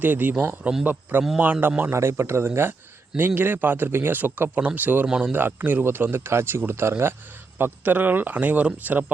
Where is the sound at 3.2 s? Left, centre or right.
Right.